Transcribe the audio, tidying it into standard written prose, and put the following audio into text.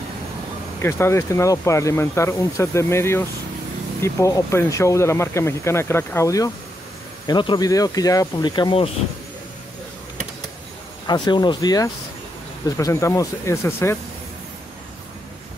Que está destinado para alimentar un set de medios tipo Open Show de la marca mexicana Crack Audio. En otro video que ya publicamos hace unos días les presentamos ese set.